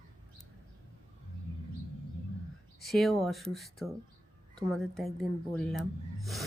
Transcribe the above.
সেও অসুস্থ, তোমাদের তো একদিন বললাম।